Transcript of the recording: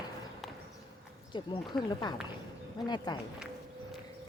7 โมงครึ่งหรือเปล่า ไม่แน่ใจ